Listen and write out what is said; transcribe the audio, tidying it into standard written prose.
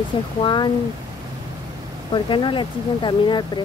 Dice Juan, ¿por qué no le exigen también al